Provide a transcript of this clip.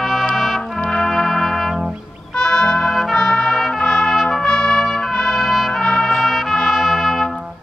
(no speech)